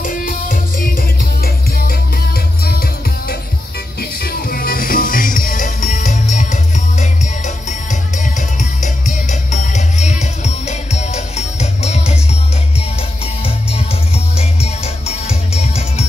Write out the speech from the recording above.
No secret love, no help from above. It's the world falling down, down, down, falling down, down, down. But I feel only love. World is falling down, down, down, falling down, down, down.